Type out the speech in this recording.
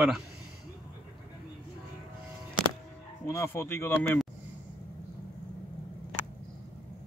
Una fotico también.